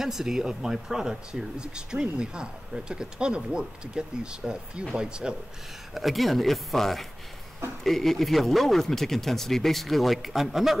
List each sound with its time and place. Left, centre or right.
0.0 s speech: centre
5.9 s speech: centre